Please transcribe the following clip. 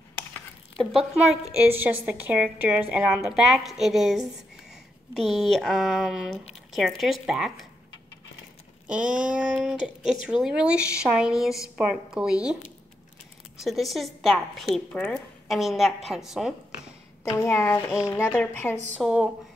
The bookmark is just the characters, and on the back it is the characters back. And it's really, really shiny and sparkly. So this is that paper, I mean that pencil. Then we have another pencil.